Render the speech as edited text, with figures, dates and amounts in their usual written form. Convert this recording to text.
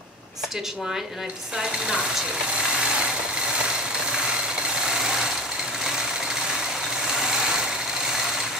stitch line, and I've decided not to.